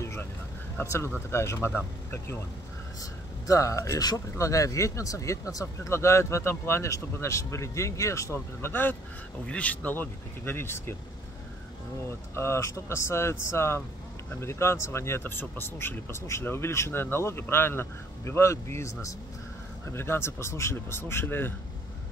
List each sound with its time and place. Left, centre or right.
0.0 s vehicle: left
0.8 s speech: left
1.7 s speech: left
3.0 s speech: left
9.5 s speech: centre
12.4 s speech: left
19.9 s speech: left